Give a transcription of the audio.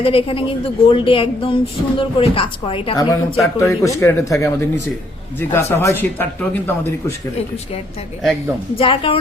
এখানে কিন্তু গোল্ডে একদম সুন্দর করে কাজ করা, এটা আপনি একটু চেক আমার তারটা 21 করে নেবেন। ক্যারেটে থাকে আমাদের নিচে যে গাঁথা হয় সেই তারটাও কিন্তু আমাদের 21 ক্যারেট। 21 ক্যারেট থাকে একদম। যার কারণে।